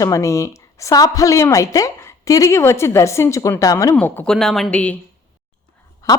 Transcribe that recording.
సాఫల్యం అయితే తిరిగి వచ్చి దర్శించుకుంటామని మొక్కుకున్నామండి.